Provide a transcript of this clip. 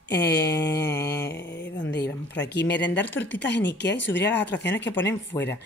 ¿Dónde íbamos? Por aquí. Merendar tortitas en Ikea y subir a las atracciones que ponen fuera.